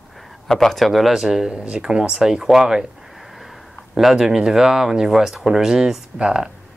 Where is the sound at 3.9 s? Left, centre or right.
Centre.